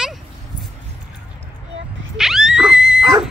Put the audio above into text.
Yep.